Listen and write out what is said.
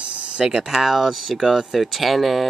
Sega Pals to go through tennis.